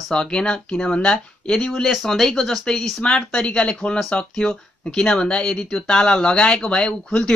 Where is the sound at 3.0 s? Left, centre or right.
Left.